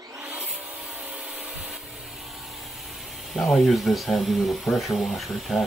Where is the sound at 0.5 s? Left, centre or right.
Centre.